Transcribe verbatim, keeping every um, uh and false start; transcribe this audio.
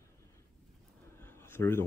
Through the